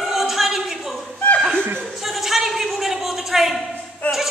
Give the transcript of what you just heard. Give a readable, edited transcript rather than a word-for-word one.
Four tiny people. So the tiny people get aboard the train.